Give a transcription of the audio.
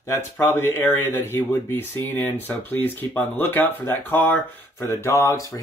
That's probably the area that he would be seen in. So please keep on the lookout for that car, for the dogs, for